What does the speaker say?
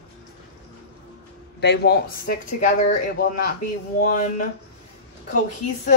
They won't stick together. It will not be one cohesive.